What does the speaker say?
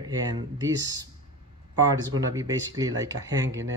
And this part is gonna be basically like a hanging.